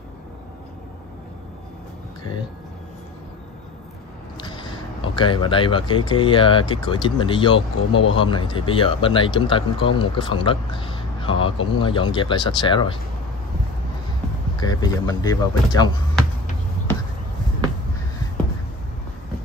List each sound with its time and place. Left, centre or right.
4.4 s speech: centre
14.6 s speech: centre